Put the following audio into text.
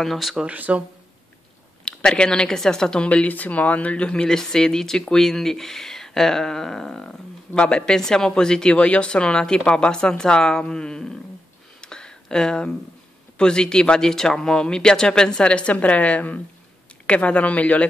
L'anno scorso, perché non è che sia stato un bellissimo anno il 2016, quindi vabbè, pensiamo positivo. Io sono una tipa abbastanza positiva, diciamo, mi piace pensare sempre che vadano meglio le